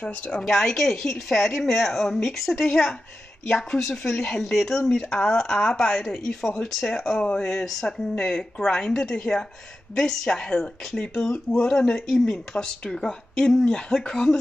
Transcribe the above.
Jeg er ikke helt færdig med at mixe det her. Jeg kunne selvfølgelig have lettet mit eget arbejde i forhold til at grinde det her, hvis jeg havde klippet urterne i mindre stykker, inden jeg havde kommet.